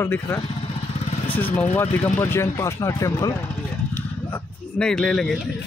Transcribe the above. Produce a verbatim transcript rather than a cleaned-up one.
दिख रहा है। This is Mahuva Digambar Jain Parshvanath temple. नहीं ले लेंगे।